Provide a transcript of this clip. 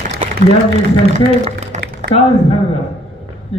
या देशाचे काल ठरला.